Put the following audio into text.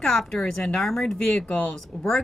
Helicopters and armored vehicles work.